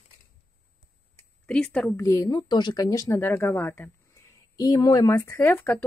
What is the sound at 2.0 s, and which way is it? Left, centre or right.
Speech, left.